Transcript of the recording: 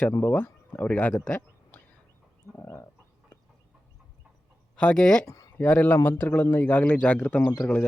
ಅನುಭವ ಅವರಿಗಾಗುತ್ತೆ. ಹಾಗೆಯೇ ಯಾರೆಲ್ಲ ಮಂತ್ರಗಳನ್ನು ಈಗಾಗಲೇ ಜಾಗೃತ ಮಂತ್ರಗಳಿದೆ.